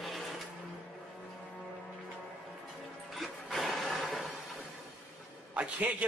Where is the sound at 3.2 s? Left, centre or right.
Centre.